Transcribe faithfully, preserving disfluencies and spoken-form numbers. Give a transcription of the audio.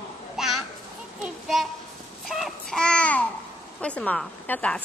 打自己的菜菜。为什么要打？